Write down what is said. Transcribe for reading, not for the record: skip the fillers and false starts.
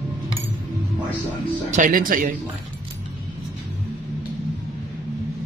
My son Silent sa iyo.